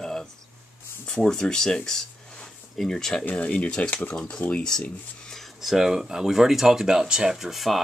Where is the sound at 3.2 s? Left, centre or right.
Left.